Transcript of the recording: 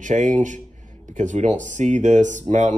Change because we don't see this mountain.